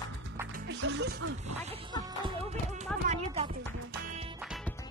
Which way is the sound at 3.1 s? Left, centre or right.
Right.